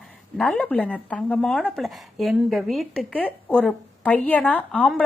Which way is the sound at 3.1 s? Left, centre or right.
Centre.